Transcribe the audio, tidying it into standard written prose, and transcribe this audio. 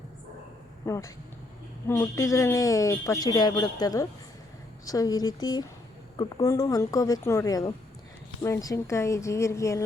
ನೋಡಿರಿ, ಮುಟ್ಟಿದ್ರೇ ಪಚಡಿ ಆಗಿಬಿಡುತ್ತೆ ಅದು. ಸೊ ಈ ರೀತಿ ಕುಟ್ಕೊಂಡು ಹೊಂದ್ಕೋಬೇಕು ನೋಡಿರಿ ಅದು. ಮೆಣಸಿನ್ಕಾಯಿ, ಜೀರಿಗೆ ಎಲ್ಲ.